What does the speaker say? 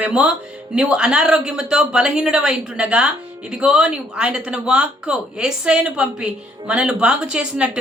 ఏమో నువ్వు అనారోగ్యముతో బలహీనుడవై ఉంటుండగా, ఇదిగో నీవు ఆయన తన వాక్కు యేసయ్యను పంపి మనల్ని బాగు చేసినట్టు.